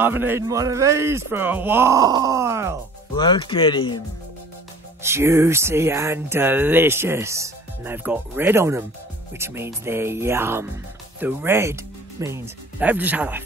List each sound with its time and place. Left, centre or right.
0.0 s speech: centre
3.2 s speech: centre
5.0 s speech: centre